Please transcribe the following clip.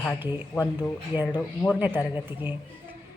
ಹಾಗೆ 1, 2, 3ನೇ ತರಗತಿಗೆ.